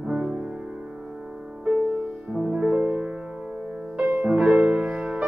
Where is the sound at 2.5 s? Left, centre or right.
Centre.